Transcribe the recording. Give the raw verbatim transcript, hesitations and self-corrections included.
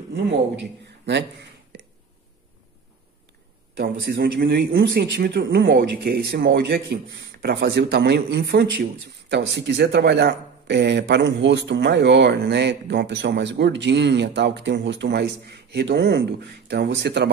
No molde, né? Então, vocês vão diminuir um centímetro no molde, que é esse molde aqui, para fazer o tamanho infantil. Então, se quiser trabalhar é, para um rosto maior, né, de uma pessoa mais gordinha, tal, que tem um rosto mais redondo, então você trabalha